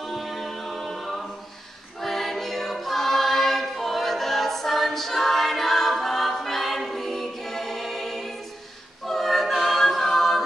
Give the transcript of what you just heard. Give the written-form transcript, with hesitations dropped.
When you pine for the sunshine of a friendly gaze, for the